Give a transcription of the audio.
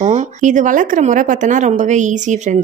இது வளர்க்குற முறை பார்த்தோன்னா ரொம்பவே ஈஸி ஃப்ரெண்ட்ஸ்.